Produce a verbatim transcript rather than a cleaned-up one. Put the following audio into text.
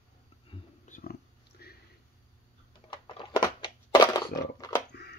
So, so.